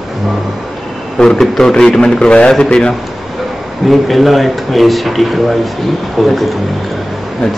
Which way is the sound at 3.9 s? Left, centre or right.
Centre.